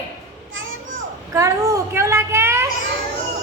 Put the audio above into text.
કડવું. કેવું લાગે?